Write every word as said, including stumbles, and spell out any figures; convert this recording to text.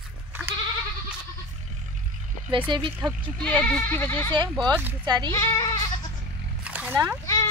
वैसे भी थक चुकी है धूप की वजह से बहुत बेचारी, है ना।